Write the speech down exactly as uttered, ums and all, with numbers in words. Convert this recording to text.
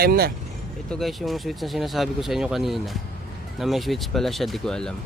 Time na. Ito guys yung switch na sinasabi ko sa inyo kanina. Na may switch pala siya, di ko alam.